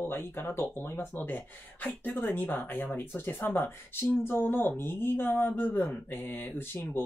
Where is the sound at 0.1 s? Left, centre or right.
Left.